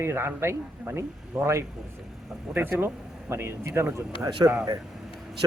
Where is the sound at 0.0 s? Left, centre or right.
Right.